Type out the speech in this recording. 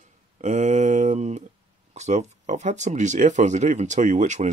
Because I've had some of these earphones, they don't even tell you which one